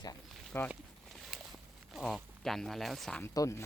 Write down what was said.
จันก็ ออกจันมาแล้ว3ต้นนะ